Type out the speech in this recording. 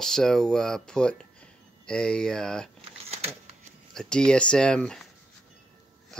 Also put a DSM.